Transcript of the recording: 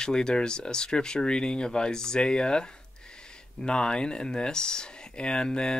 Actually, there's a scripture reading of Isaiah 9 in this, and then